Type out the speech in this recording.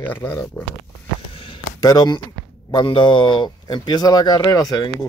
Rara, pero cuando empieza la carrera se ven.